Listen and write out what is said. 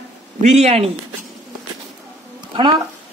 பிரியாணி. ஆனால்.